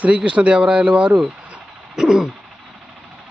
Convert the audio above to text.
శ్రీకృష్ణదేవరాయల వారు.